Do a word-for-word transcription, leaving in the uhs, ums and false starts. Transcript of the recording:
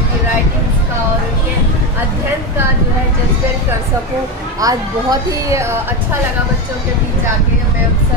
की राइटिंग्स का और उनके अध्ययन का जो है जजमेंट कर सकूं। आज बहुत ही अच्छा लगा बच्चों के बीच आके। मैं।